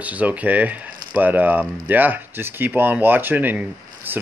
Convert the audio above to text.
Which is okay. But yeah, just keep on watching and